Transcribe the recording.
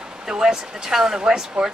The town of Westport.